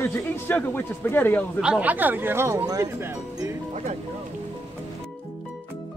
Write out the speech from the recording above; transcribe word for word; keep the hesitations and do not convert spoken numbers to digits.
Did you eat sugar with your SpaghettiOs this morning? I, I gotta get home, man. About, dude? I gotta get home.